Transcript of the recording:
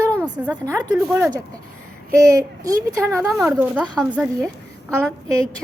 Olmasın zaten her türlü gol olacaktı. İyi bir tane adam vardı orada, Hamza diye.